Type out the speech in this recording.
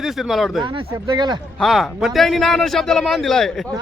दिसते मला वाटतं. शब्द गेला. हा, पण त्यांनी नाना शब्दाला मान दिलाय.